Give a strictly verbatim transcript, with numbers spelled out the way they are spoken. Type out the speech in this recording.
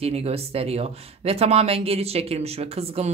Gösteriyor ve tamamen geri çekilmiş ve kızgınlığı.